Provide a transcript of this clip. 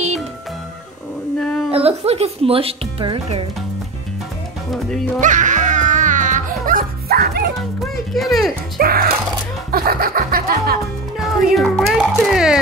Oh no. It looks like a smushed burger. Well, there you are. Ah! Stop it! Quick, get it! Oh no, you wrecked it!